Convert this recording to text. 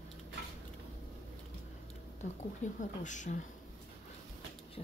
Так, кухня хорошая.